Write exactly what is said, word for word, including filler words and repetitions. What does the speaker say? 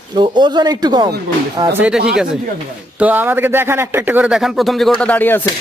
ও, ওজন একটু কম। আচ্ছা, এটা ঠিক আছে। ঠিক আছে ভাই। তো আমাদেরকে দেখান, একটা একটা করে দেখান। প্রথম যে গরুটা দাঁড়িয়ে আছে।